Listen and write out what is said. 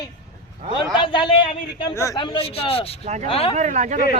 2 तास झाले आम्ही रिकाम थांबलो इथं. हा?